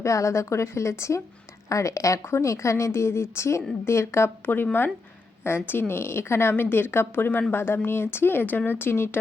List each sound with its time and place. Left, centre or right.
0.0 s speech: left
4.4 s speech: left